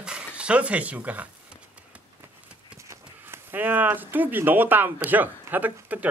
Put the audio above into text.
生菜修个哈。哎呀，这肚皮那么大不行，还得点。